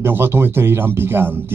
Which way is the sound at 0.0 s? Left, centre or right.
Right.